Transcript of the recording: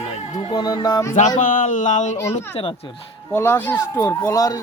দোকানের নাম জাপান লাল হলুদ চানাচুর। পলাশ স্টোর, পলাশ।